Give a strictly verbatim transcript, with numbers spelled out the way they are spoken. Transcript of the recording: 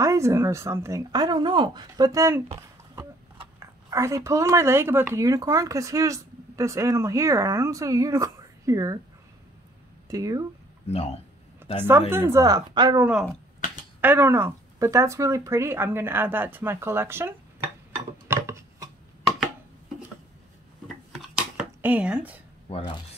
Bison or something. I don't know. But then, are they pulling my leg about the unicorn? Because here's this animal here, and I don't see a unicorn here. Do you? No. That's Something's up. I don't know. I don't know. But that's really pretty. I'm going to add that to my collection. And what else?